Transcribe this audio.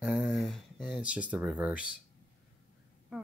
It's just the reverse.